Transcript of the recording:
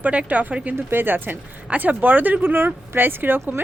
একটা অফার কিন্তু পেয়ে যাচ্ছেন। আচ্ছা, বড়দেরগুলোর প্রাইস কীরকমের?